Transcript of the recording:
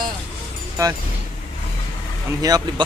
काय आणि ही आपली.